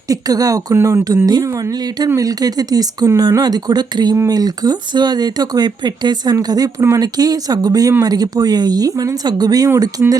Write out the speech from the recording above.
టిక్కగా అవ్వకుండా ఉంటుంది. నేను 1 లీటర్ మిల్క్ అయితే తీసుకున్నాను, అది కూడా cream milk. So అదైతే ఒకవైపు పెట్టేశాను కదా. ఇప్పుడు మనకి సగ్గుబియ్యం మరిగిపోయాయి. మనం సగ్గుబియ్యం ఉడికిందో